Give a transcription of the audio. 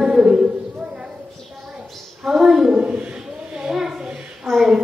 Bhargavi. মোৰ নাম দীক্ষিতা হয়। How are you? আপুনি কেনে আছে? I am.